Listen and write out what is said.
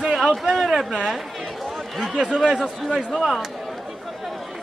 Alpenrap, ne? Vítězové zaspívají znova.